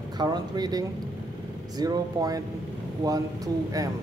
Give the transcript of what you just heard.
Current reading 0.12 amp.